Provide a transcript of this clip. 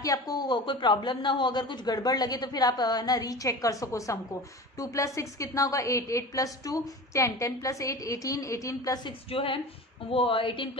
आपको कोई प्रॉब्लम ना हो, अगर कुछ गड़बड़ लगे तो फिर आप ना रीचेक कर सको सम को। 2 + 6 कितना होगा 8, 8 + 2 10, 10 + 8 18, 18 + 6 जो है वो 18।